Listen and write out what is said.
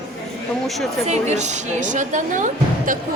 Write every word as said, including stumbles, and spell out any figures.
Тому що це Це вірші Жадана, також.